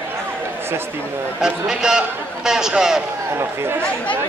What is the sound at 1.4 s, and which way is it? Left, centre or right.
A man's voice, centre.